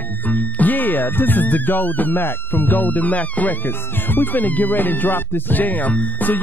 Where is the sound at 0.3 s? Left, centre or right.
Left.